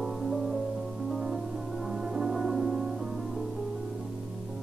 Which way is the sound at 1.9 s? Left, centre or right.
Centre.